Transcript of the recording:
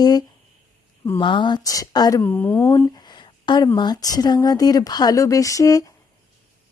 মাছ আর মন আর মাছরাঙাদের ভালোবেসে।